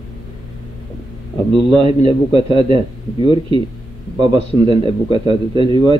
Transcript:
Abdullah bin Ebu Katade diyor ki babasından Ebu Katade'den rivayet.